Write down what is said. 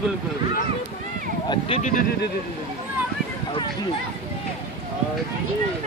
Gul gul gul. Adi.